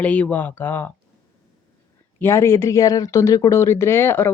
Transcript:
ಅಳೆಯುವಾಗ ಯಾರು ಎದುರಿಗೆ ಯಾರು ತೊಂದರೆ ಕೊಡೋರಿದ್ರೆ ಅವರ.